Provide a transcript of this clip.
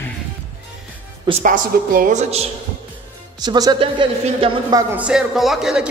O espaço do closet. Se você tem aquele filho que é muito bagunceiro, coloca ele aqui.